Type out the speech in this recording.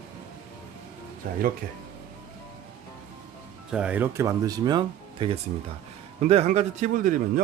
자, 이렇게 만드시면 되겠습니다. 근데 한 가지 팁을 드리면요.